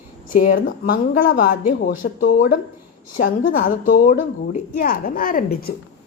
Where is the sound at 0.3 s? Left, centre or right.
Left.